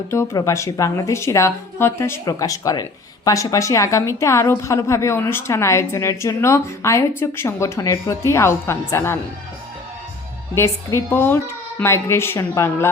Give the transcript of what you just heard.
প্রবাসী বাংলাদেশিরা হতাশ প্রকাশ করেন। পাশাপাশি আগামীতে আরও ভালোভাবে অনুষ্ঠান আয়োজনের জন্য আয়োজক সংগঠনের প্রতি আহ্বান জানান। Desk report, migration Bangla.